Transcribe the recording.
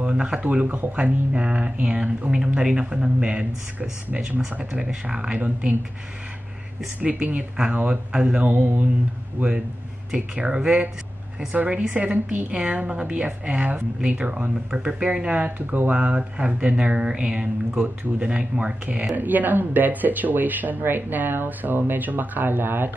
Nakatulog ako kanina and uminom na rin ako ng meds kasi medyo masakit talaga siya. I don't think sleeping it out alone would take care of it. It's already 7 p.m., mga BFF. Later on, magpe-prepare na to go out, have dinner, and go to the night market. Yan ang bed situation right now. So, medyo makalat.